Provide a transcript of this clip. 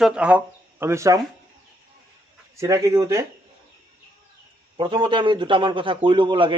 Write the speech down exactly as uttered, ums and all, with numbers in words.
আহক আমি চাম। চিনাকি দিওঁতে প্ৰথমতে আমি দুটামান কথা কৈ ল'ব লাগে।